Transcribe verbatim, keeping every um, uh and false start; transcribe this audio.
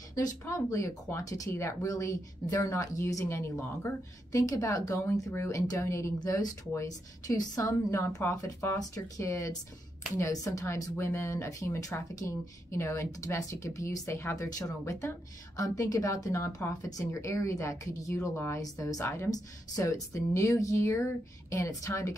There's probably a quantity that really they're not using any longer. Think about going through and donating those toys to some nonprofit foster kids, you know, sometimes women of human trafficking, you know, and domestic abuse, they have their children with them. Um, think about the nonprofits in your area that could utilize those items. So it's the new year and it's time to